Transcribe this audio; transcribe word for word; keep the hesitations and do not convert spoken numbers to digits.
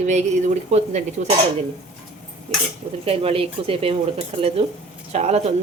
వేగి ఇది ఉడికిపోతుందండి, చూసేద్దాం దీన్ని. మీకు ఉసిరికాయలు మళ్ళీ ఎక్కువసేపు ఏమి ఉడకక్కర్లేదు, చాలా తొందరగా.